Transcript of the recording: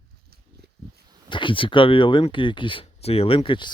Такі цікаві ялинки якісь. Це ялинка чи